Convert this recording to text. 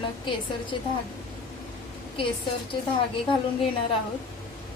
केसरचे धागे घालून घेणार आहोत.